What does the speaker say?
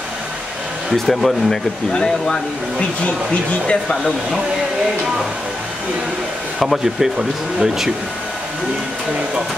Distemper negative. လည်းဟိုက BG test ပါလုပ်မယ်နော်။ How much you pay for this? Very cheap.